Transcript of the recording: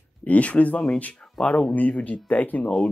exclusivamente para o nível de tecnólogo.